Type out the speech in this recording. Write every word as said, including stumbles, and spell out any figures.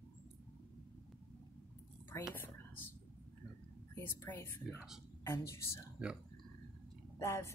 Pray for us. Please pray for me Yes. and yourself. Yep. That.